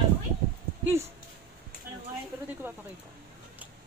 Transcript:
Pero di ko papakita.